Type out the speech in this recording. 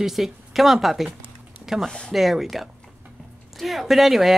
Susie, come on, puppy. Come on. There we go. But anyway,